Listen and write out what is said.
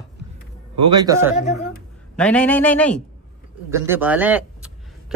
हो गई कसर। नहीं नहीं नहीं नहीं नहीं, गंदे बाल हैं।